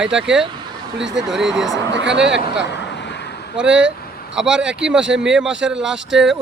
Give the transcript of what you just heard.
ভাইটাকে পুলিশদের ধরিয়ে দিয়েছে। এখানে একটা, পরে আবার একই মাসে মে মাসের লাস্টে।